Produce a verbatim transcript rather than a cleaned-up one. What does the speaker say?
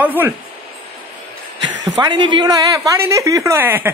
Powerful. पानी नहीं पीना है, पानी नहीं पीना है।